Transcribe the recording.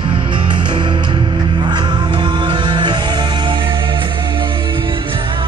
(no speech)